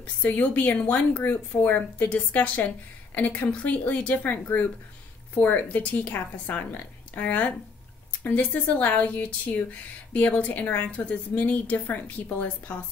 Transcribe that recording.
So you'll be in one group for the discussion and a completely different group for the TCAP assignment, all right? And this is allow you to be able to interact with as many different people as possible.